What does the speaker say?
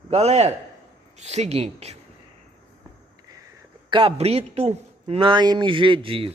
Galera, seguinte. Cabrito na MG Diesel.